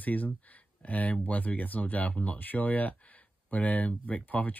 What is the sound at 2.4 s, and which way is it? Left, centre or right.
Speech, left.